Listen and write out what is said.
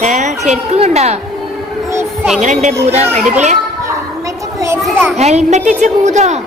ശരിക്കും കണ്ടാ എങ്ങനെയുണ്ട് ഭൂതം? അടിപൊളിയാ. ഹെൽമെറ്റ് വെച്ച ഭൂതം.